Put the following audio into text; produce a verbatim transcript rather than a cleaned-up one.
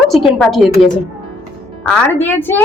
Chicken পাঠিয়ে দিয়েছে। আর দিয়েছে।